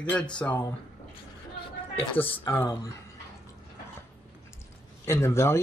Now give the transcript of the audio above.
Good. So if this in the value.